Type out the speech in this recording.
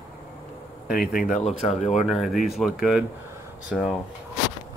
Anything that looks out of the ordinary. These look good. So.